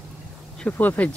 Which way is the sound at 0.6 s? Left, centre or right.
Centre.